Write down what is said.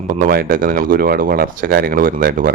സംബന്ധമായിട്ടൊക്കെ നിങ്ങൾക്ക് ഒരുപാട് വളർച്ച കാര്യങ്ങൾ വരുന്നതായിട്ട്.